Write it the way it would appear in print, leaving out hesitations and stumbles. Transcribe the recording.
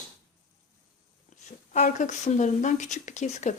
Şu arka kısımlarından küçük bir kesik.